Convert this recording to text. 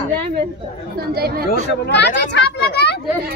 संजय। जोर से बोलो। काची छाप लगे?